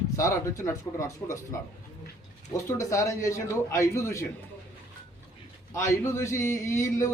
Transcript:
Sir అటు వచ్చి నడుచుకుంటూ నడుచుకుంటూ వస్తున్నాడు. వస్తుంటే సార్ ఏం చేసిండు, ఆ ఇల్లు చూసిండు. ఆ ఇల్లు చూసి ఈ ఇల్లు.